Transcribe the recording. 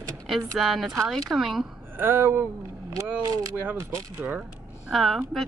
Is Natalia coming? Well, we haven't spoken to her. Oh, but